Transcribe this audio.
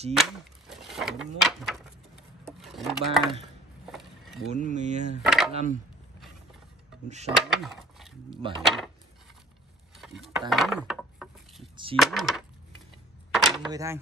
9, 41, 43, 45, 46, 7, 8, 9, 50 thanh.